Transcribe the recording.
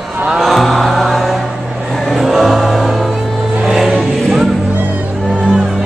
I am love and you.